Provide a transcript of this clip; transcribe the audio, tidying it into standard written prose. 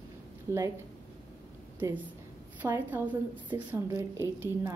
Like this, 5689.